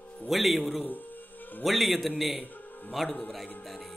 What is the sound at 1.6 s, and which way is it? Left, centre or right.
Speech, centre.